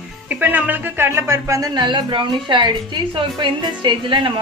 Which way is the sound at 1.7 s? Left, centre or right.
Right.